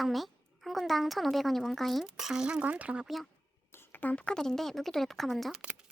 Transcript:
경매 한 권당 1,500원이 원가인 아이 한 권 들어가고요. 그 다음 포카들인데 무기돌의 포카 먼저.